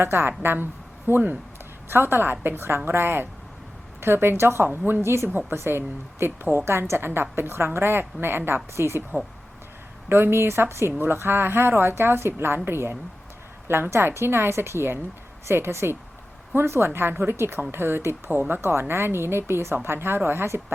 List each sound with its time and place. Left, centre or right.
0.0 s a woman's voice: right
5.0 s a woman's voice: right
10.1 s a woman's voice: right